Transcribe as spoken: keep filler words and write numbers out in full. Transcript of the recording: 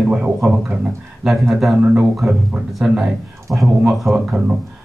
Wax u qaban karna, laakiin haddaanu inagu kala fafardhisannahay, waxba uma qaban karno.